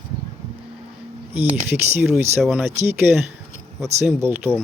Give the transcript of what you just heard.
І фіксується вона тільки оцим болтом.